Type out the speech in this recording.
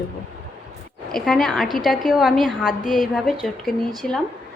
এখানে আটিটাকেও আমি হাত দিয়ে এইভাবে চটকে নিয়েছিলাম।